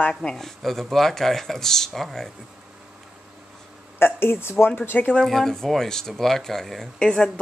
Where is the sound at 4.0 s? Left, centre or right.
Left.